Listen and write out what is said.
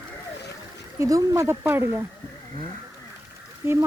ഇതും മതപ്പാടില്ല. ഈ.